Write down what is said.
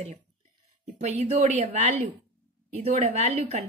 தெரியும். இப்போ இதோட வேல்யூ.